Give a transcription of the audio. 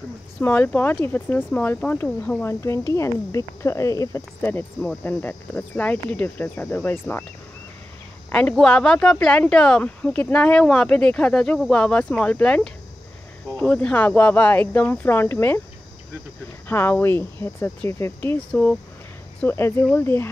Small pot, if it's in a small pot 120, and big if it's, then it's more than that, but slightly difference, otherwise not. And guava का plant कितना है वहाँ पे देखा था जो guava small plant तो हाँ गुआवा एकदम फ्रंट में, हाँ वही it's a 350. So as a whole they.